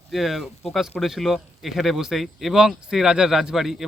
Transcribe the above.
প্রকাশ করেছিল এখানে বসেই, এবং সেই রাজার রাজবাড়ি।